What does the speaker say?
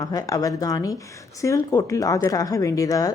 அவர் தானே சிவில் கோர்ட்டில் ஆஜராக வேண்டியதாக.